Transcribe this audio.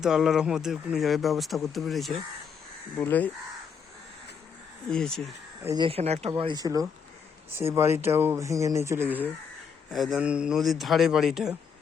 তো আল্লাহর রহমতে কোনো জায়গায় ব্যবস্থা করতে পেরেছে বলে ইয়েছে। এই যে এখানে একটা বাড়ি ছিল, সেই বাড়িটাও ভেঙে নিয়ে চলে গেছে, একদম নদীর ধারে বাড়িটা।